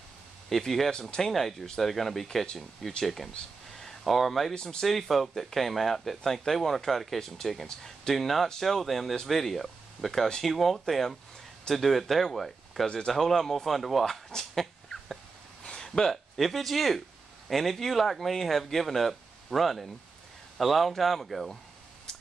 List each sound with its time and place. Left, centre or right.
0.5 s speech: centre
7.6 s speech: centre
8.1 s speech: centre
12.8 s speech: centre
14.3 s dog: centre
15.6 s a sound: centre
16.1 s speech: centre